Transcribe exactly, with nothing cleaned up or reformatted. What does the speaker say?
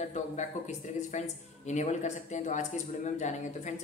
Talk back को किस तरीके से फ्रेंड्स इनेबल कर सकते हैं, तो आज के इस वीडियो में हम जानेंगे। तो फ्रेंड्स।